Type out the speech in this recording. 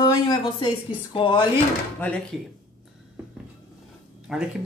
É vocês que escolhem. Olha aqui. Olha que